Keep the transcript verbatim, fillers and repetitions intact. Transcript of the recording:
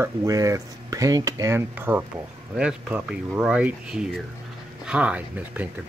With pink and purple. This puppy right here. Hi, Miss Pink and